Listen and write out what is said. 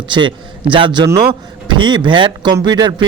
হচ্ছে, যার জন্য ফি, ভ্যাট, কম্পিউটার।